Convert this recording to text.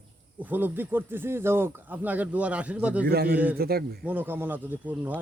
উপলব্ধি করতেছি। যাই হোক, আপনাকে দোয়ার আশীর্বাদে যদি গ্রামের ভিতরে থাকবে। মনোকামনা যদি পূর্ণ হয়।